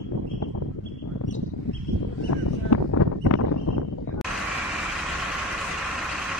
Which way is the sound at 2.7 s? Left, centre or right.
Left.